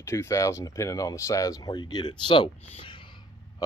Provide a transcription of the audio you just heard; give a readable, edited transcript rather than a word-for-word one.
2,000, depending on the size and where you get it. So,